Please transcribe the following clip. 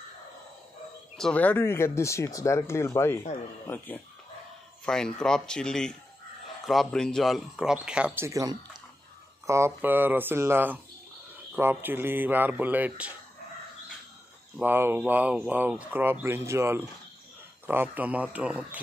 So where do you get these seeds? Directly you'll buy? Okay. Fine. Crop chilli, crop brinjal, crop capsicum, crop rosella, crop chilli, ware bullet. Wow, wow, wow. Crop brinjal, crop tomato. Okay.